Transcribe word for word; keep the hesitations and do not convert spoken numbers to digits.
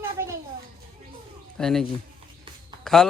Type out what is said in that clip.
তাই নাকি? খালা।